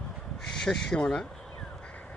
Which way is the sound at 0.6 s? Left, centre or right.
Centre.